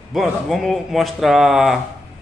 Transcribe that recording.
Bom, vamos mostrar.